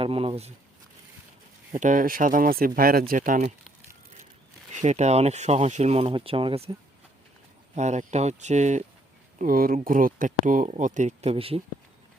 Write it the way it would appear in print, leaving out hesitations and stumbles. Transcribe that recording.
মনে করছি। এটা সাদামাছি ভাইরাস যে টানে সেটা অনেক সহনশীল মনে হচ্ছে আমার কাছে। আর একটা হচ্ছে ওর গ্রোথ একটু অতিরিক্ত বেশি।